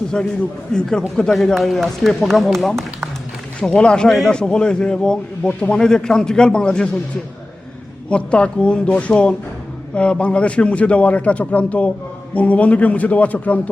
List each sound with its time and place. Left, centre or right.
0.1 s a man's voice: centre
8.1 s a man's voice: centre